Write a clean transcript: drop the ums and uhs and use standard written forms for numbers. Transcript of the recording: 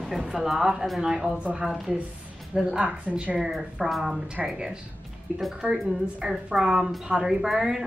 Fits a lot. And then I also have this little accent chair from Target. The curtains are from Pottery Barn.